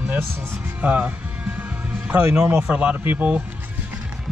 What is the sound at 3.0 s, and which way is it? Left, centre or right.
Speech, right.